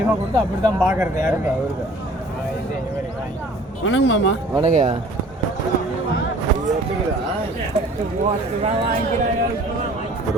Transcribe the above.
கொடுத்தா அப்படி தான் பார்க்கறது யாருமே. வணக்கம் மாமா. வணக்கம்.